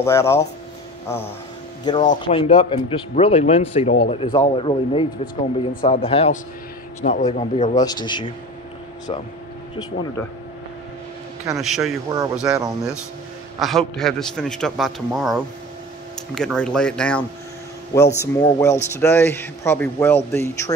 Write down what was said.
That off, get her all cleaned up, and just really linseed oil it is all it really needs. If it's going to be inside the house, it's not really going to be a rust issue. So just wanted to kind of show you where I was at on this. I hope to have this finished up by tomorrow. I'm getting ready to lay it down, weld some more welds today, and probably weld the